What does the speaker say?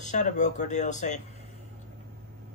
Shadow Broker DLC.